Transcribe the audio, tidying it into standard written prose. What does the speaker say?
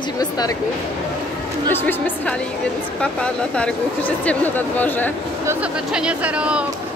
Chodzimy z targów. Wyszłyśmy z hali, więc papa dla targów. Już jest ciemno na dworze. Do zobaczenia za rok.